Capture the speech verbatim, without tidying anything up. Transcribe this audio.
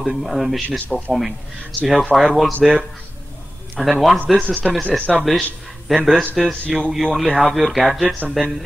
The uh, machine is performing. So you have firewalls there. And then once this system is established, then rest is you you only have your gadgets, and then.